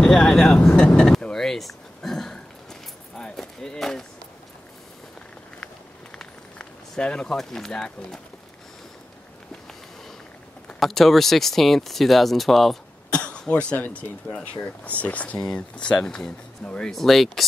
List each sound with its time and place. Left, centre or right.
0.0 s vehicle: centre
6.1 s a sound: centre
10.8 s speech: centre
13.1 s speech: centre
16.9 s speech: centre